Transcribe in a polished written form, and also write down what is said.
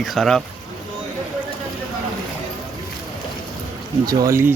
খারাপ, জলই।